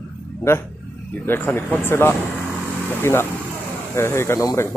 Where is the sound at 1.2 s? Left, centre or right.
Left.